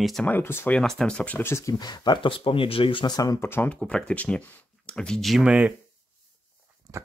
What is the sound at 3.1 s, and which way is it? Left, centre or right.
Speech, left.